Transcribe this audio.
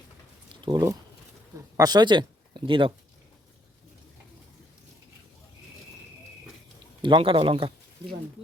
তোলো, 500 হয়েছে, দিয়ে দাও। লঙ্কা দাও, লঙ্কা।